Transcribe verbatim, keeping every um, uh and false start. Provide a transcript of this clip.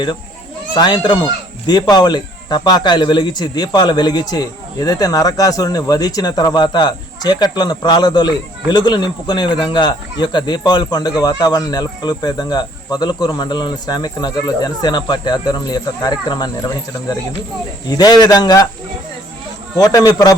చేయడం, సాయంత్రము దీపావళి టపాకాయలు వెలిగించి, దీపాలు వెలిగించి, ఏదైతే నరకాసురుని వధించిన తర్వాత చీకట్లను ప్రాలదోలి వెలుగులు నింపుకునే విధంగా ఈ యొక్క దీపావళి పండుగ వాతావరణం నెలకొల్పే విధంగా పొదలకూరు మండలంలోని శ్రామిక నగర్లో జనసేన పార్టీ ఆధ్వర్యంలో ఈ యొక్క కార్యక్రమాన్ని నిర్వహించడం జరిగింది. ఇదే విధంగా కూటమి ప్రభు.